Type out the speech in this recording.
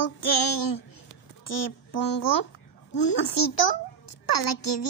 Que pongo un osito para que